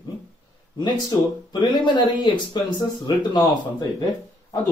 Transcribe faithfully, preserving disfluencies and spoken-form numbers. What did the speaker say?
Next preliminary expenses written off ಅಂತ ಇದೆ. ಅದು.